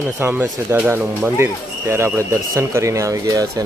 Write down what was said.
સામે છે દાદાનું મંદિર, ત્યારે આપણે દર્શન કરીને આવી ગયા છે.